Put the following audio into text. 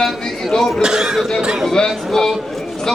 І добре за святе духовенство, за